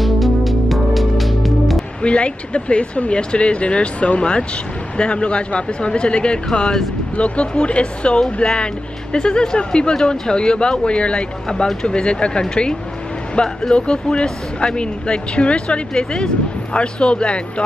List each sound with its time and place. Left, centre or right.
0.0 s music: centre
2.0 s speech: left
4.2 s speech: left
11.4 s speech: centre